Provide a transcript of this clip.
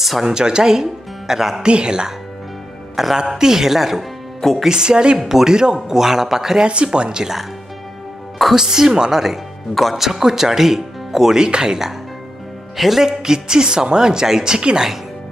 ସଞ୍ଜ ଯାଇ ରାତି ହେଲା। ରାତି ହେଲାରୁ କୋକିଶିଆଳି ବୁଢ଼ୀର ଗୁହାଳ ପାଖରେ ଆସି ପହଞ୍ଚିଲା। ଖୁସି ମନରେ ଗଛକୁ ଚଢ଼ି କୋଳି ଖାଇଲା। ହେଲେ କିଛି ସମୟ ଯାଇଛି କି ନାହିଁ।